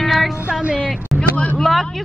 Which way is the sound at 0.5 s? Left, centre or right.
Right.